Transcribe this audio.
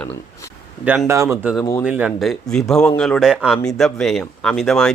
രണ്ടാമത്തത് 3-ൽ 2, വിഭവങ്ങളുടെ അമിതവ്യയം. അമിതമായി.